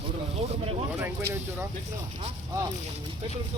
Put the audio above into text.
ನೋಡ್ರಿ ಹೆಂಗ್ ಬನ್ನಿ ಒಂಚೂರು.